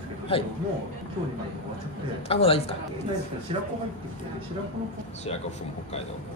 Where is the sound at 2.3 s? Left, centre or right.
Centre.